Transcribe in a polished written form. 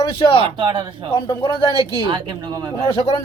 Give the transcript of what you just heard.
1800। মাত্র 1800। কম টম করা যায় নাকি? আর কেমনে কমায় ভাই? 1500 করা।